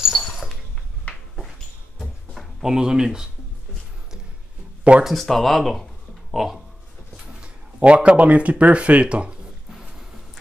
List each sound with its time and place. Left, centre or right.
1.1 s a sound: left
2.0 s a sound: centre
2.7 s speech: centre
5.0 s speech: centre
7.3 s speech: right
9.7 s music: centre